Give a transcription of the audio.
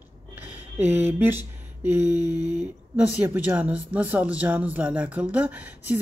Bir nasıl yapacağınız, nasıl alacağınızla alakalı da size.